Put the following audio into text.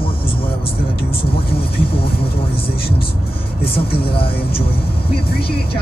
Was what I was going to do. So working with people, working with organizations is something that I enjoy. We appreciate.